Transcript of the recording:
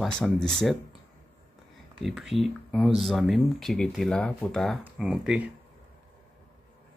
77, epi 11 zanmi m ki rete la pou ta moute.